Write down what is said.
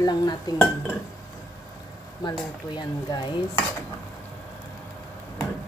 Lang natin maluto yan, guys.